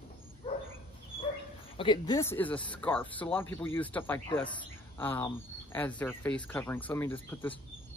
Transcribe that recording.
Okay, this is a scarf. So a lot of people use stuff like this as their face covering. So let me just put this.